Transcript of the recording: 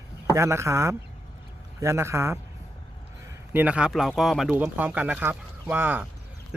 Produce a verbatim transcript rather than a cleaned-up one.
ญาตนะครับ ญาตนะครับ นี่นะครับเราก็มาดูพร้อมๆกันนะครับว่า